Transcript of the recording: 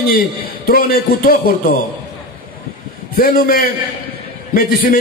Τρώνε κουτόχορτο. Θέλουμε με τη σημερινή